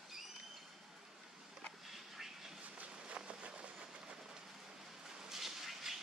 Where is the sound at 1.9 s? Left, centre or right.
Centre.